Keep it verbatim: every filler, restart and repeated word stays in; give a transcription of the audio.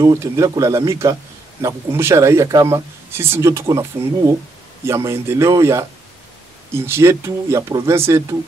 Tuendelea kulalamika na kukumbusha raia kama sisi ndio tuko na funguo ya maendeleo ya nchi yetu, ya province yetu.